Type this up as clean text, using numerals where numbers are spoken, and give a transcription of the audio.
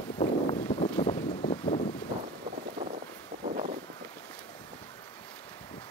(no speech)